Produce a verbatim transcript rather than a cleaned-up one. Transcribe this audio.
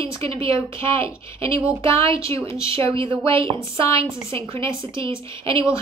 Going to be okay, and he will guide you and show you the way and signs and synchronicities, and he will